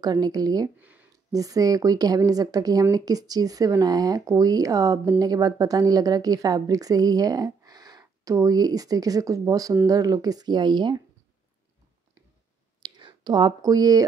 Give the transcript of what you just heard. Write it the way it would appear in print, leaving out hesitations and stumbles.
करने के लिए, जिससे कोई कह भी नहीं सकता कि हमने किस चीज़ से बनाया है। कोई बनने के बाद पता नहीं लग रहा कि ये फैब्रिक से ही है। तो ये इस तरीके से कुछ बहुत सुंदर लुक इसकी आई है। तो आपको ये